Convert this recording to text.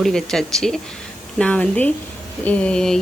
மூடி வச்சாச்சு. நான் வந்து.